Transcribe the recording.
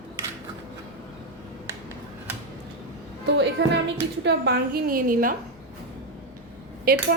তো এখানে আমি কিছুটা বাঙ্গি নিয়ে নিলাম। এরপর